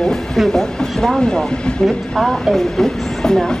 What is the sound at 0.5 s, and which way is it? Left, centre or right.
Speech, centre.